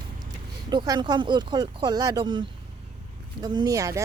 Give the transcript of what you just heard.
Du kan komma ut och kolla de nya där.